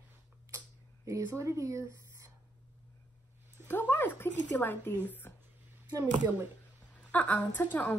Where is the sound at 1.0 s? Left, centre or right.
Right.